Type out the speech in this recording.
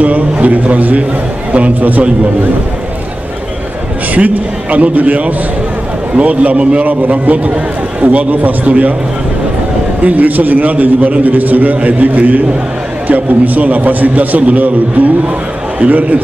De l'étranger dans l'administration ivoirienne. Suite à nos doléances, lors de la mémorable rencontre au Waldorf Astoria, une direction générale des Ivoiriens de l'extérieur a été créée qui a pour mission la facilitation de leur retour et leur